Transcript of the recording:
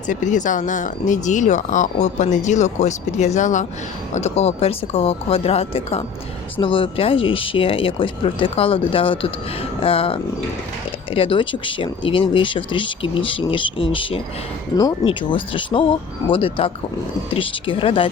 Це підв'язала на неділю, а у понеділок ось підв'язала отакого персикового квадратика з нової пряжі, ще якось провтикала, додала тут рядочок ще, і він вийшов трішечки більше, ніж інші. Ну, нічого страшного, буде так трішечки градація.